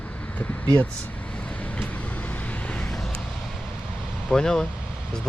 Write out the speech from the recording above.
Капець. Поняли? З